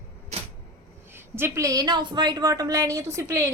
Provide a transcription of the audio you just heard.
J plain of white bottom لینی ہے، تسیں plane.